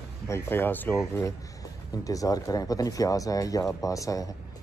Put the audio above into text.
भाई फयाज़ लोग इंतज़ार करें, पता नहीं फयाज़ आया या अब्बास आया है।